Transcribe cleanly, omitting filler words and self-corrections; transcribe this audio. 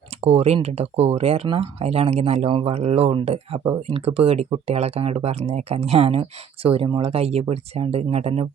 Quarry ഉണ്ട് കേട്ടോ. Quarry പറഞ്ഞാൽ അതിലാണെങ്കിൽ നല്ലോണം വെള്ളമുണ്ട്. അപ്പോൾ എനിക്ക് പേടി കുട്ടികളൊക്കെ അങ്ങോട്ട് പറഞ്ഞേക്കാൻ. ഞാൻ സൂര്യമോളെ കയ്യിൽ പിടിച്ചാണ്ട് ഇങ്ങോട്ട് തന്നെ.